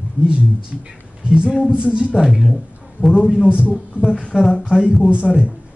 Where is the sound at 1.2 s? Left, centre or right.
Centre.